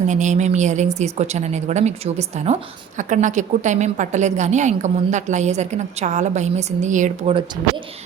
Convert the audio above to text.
నేను ఏమేమి ear rings తీసుకొచ్చాను అనేది కూడా మీకు చూపిస్తాను. అక్కడ నాకు ఎక్కువ టైం ఏం పట్టలేదు, కానీ ఇంకా ముందు అట్లా అయ్యేసరికి నాకు చాలా భయం వేసింది, ఏడుపు కూడా వచ్చింది.